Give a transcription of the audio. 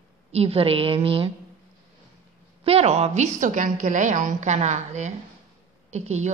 i premi. Però, visto che anche lei ha un canale e che io